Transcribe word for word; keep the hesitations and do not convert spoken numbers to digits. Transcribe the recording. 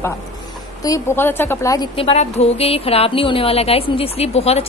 बाद। तो ये बहुत अच्छा कपड़ा है, जितने बार आप धोगे ये खराब नहीं होने वाला गाइस, मुझे इसलिए बहुत अच्छा।